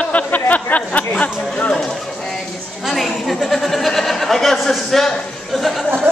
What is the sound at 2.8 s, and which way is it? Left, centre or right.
Chuckle, centre.